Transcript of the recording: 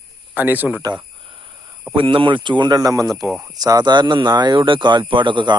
അനീസുണ്ട് കേട്ടോ. അപ്പോൾ ഇന്ന് നമ്മൾ ചൂണ്ടയിടാൻ വന്നപ്പോൾ സാധാരണ നായയുടെ കാൽപ്പാടൊക്കെ.